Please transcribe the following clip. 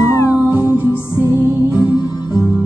Song to sing.